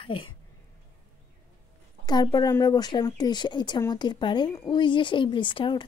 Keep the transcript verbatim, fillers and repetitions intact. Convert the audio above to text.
তারপর আমরা বসলাম একটু ইছামতির পাড়ে। ওই যে সেই ব্রিজটা, ওটা।